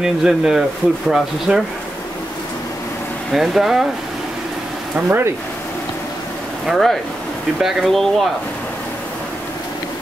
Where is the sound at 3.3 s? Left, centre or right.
Centre.